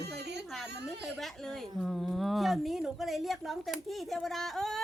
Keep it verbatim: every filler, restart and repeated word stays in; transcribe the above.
เคยวิ่งผ่านมันไม่เคยแวะเลย อ๋อ เที่ยวนี้หนูก็เลยเรียกร้องเต็มที่เทวดาเอ้